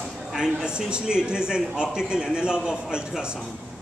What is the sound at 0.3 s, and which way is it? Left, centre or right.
Speech, centre.